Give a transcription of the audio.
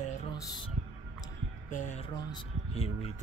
Perros, perros, here we go.